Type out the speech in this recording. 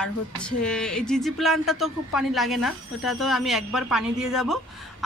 আর হচ্ছে এই জিজি প্লান্টটা তো খুব পানি লাগে না, ওটা তো আমি একবার পানি দিয়ে যাব।